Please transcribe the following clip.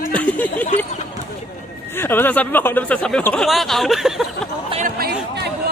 Ano masasabi mo? Ano masasabi mo? Buwakaw. Putang ina, paikot ka.